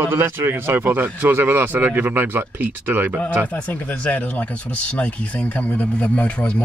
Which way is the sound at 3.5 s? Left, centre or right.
Left.